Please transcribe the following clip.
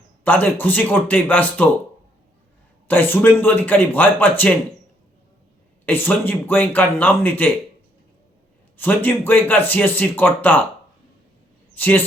তাদের খুশি করতেই ব্যস্ত। তাই শুভেন্দু অধিকারী ভয় পাচ্ছেন এই সঞ্জীব গোয়েঙ্কার নাম নিতে। সঞ্জীব গোয়েঙ্কার সিএসসির কর্তা, সিএসসি।